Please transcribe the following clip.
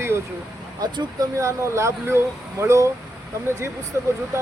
રહ્યો છું. અચૂક તમે આનો લાભ લ્યો, મળો. તમને જે પુસ્તકો જોતા.